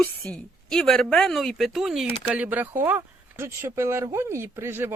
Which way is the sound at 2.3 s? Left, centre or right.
Right.